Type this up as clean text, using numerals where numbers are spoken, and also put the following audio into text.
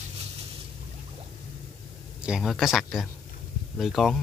Chàng ơi, cá sặc kìa. Lười con.